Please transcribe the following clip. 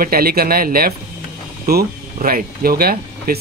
Tally करना है left to right, ये हो गया। फिर।